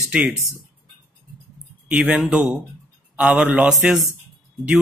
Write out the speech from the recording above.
States, even though our losses due.